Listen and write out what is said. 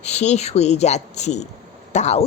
শেষ হয়ে যাচ্ছে, তাও।